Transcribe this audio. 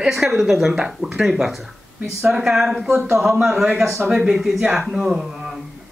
यसका विरुद्ध जनता उठ्नै पर्छ। सरकारको तहमा रहेका सबै व्यक्ति चाहिँ आफ्नो।